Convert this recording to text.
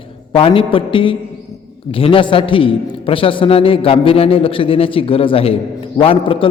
पाणीपट्टी घेण्यासाठी प्रशासनाने गांभीर्याने लक्ष देण्याची गरज आहे. वान प्रकल्प.